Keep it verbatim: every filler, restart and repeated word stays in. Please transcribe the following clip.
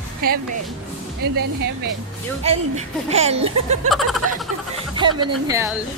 Heaven. And then heaven. And hell. Heaven and hell.